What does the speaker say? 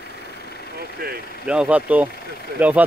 Ok. Abbiamo fatto.